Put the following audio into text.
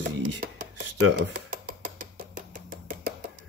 Stuff.